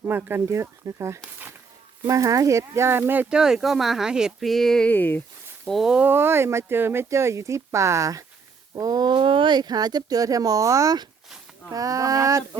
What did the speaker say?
มากันเยอะนะคะ มาหาเห็ดยายแม่เจ้ยก็มาหาเห็ดพี่ โอ้ย มาเจอแม่เจ้ยอยู่ที่ป่า โอ้ยหาจะเจอแท้หมอ ครับ